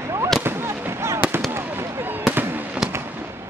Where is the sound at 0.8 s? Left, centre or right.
Right.